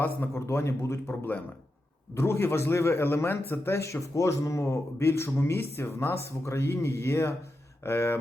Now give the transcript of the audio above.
Вас на кордоні будуть проблеми. Другий важливий елемент — це те, що в кожному більшому місті в нас в Україні є.